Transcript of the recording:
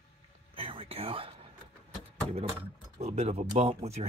There we go. Give it a little bit of a bump with your